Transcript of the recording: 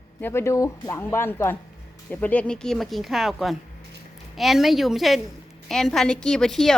เดี๋ยวไปดูหลังบ้านก่อน เดี๋ยวไปเรียกนิกกี้มากินข้าวก่อน แอนไม่อยู่ไม่ใช่ แอนพานิกกี้ไปเที่ยว